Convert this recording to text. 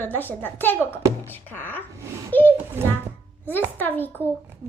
Doda się dla tego koteczka i dla zestawiku.